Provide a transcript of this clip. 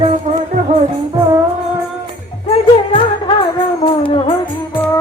Raman Hari বল, জয় জয় Radha Raman Hari.